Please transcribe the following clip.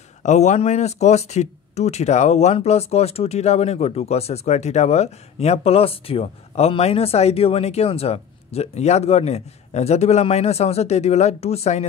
अब 1 minus cos 2 theta, अब 1 plus cos 2 theta भनेको 2 cos square theta भयो। यहाँ प्लस थियो, अब माइनस आइदियो भने के हुन्छ? याद गर्ने, जति बेला माइनस आउँछ त्यति बेला 2 साइन।